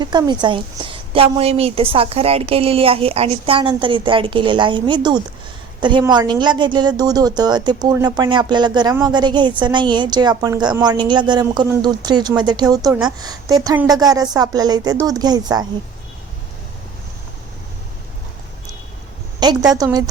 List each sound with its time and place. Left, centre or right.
0.0 s a woman's voice: centre
19.7 s a woman's voice: centre